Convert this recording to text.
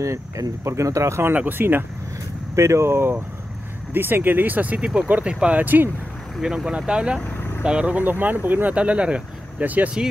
Porque no trabajaba en la cocina. Pero dicen que le hizo así tipo corte espadachín. Vieron con la tabla, la agarró con dos manos porque era una tabla larga. Le hacía así.